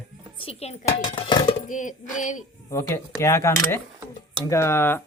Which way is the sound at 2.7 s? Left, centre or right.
Centre.